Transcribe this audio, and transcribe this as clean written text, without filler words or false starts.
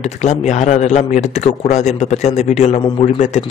எடுத்துக்கலாம், யார் யாரெல்லாம் எடுத்துக்க கூடாது என்பதை பற்றி அந்த வீடியோவில் நம்ம முழுமையாக தெரிஞ்சு.